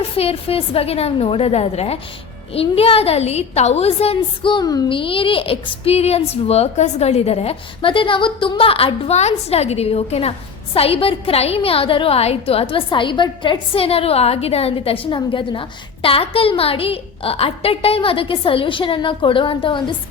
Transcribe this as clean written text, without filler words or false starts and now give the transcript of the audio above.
Fair face ಬಗ್ಗೆ ನಾವು ನೋಡೋದಾದರೆ, ಇಂಡಿಯಾದಲ್ಲಿ ತೌಸಂಡ್ಸ್ಗೂ ಮೀರಿ ಎಕ್ಸ್ಪೀರಿಯನ್ಸ್ಡ್ ವರ್ಕರ್ಸ್ಗಳಿದ್ದಾರೆ ಮತ್ತು ನಾವು ತುಂಬ ಅಡ್ವಾನ್ಸ್ಡ್ ಆಗಿದ್ದೀವಿ, ಓಕೆನಾ? ಸೈಬರ್ ಕ್ರೈಮ್ ಯಾವ್ದಾದ್ರು ಆಯಿತು ಅಥವಾ ಸೈಬರ್ ಥ್ರೆಟ್ಸ್ ಏನಾದ್ರು ಆಗಿದೆ ಅಂದಿದ ತಕ್ಷಣ ನಮಗೆ ಅದನ್ನು ಟ್ಯಾಕಲ್ ಮಾಡಿ at a time ಅದಕ್ಕೆ ಸೊಲ್ಯೂಷನನ್ನು ಕೊಡುವಂಥ ಒಂದು.